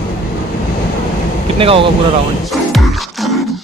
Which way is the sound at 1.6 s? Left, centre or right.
Right.